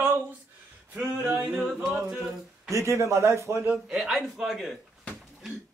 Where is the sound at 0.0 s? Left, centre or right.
Right.